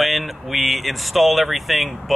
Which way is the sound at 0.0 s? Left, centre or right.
Centre.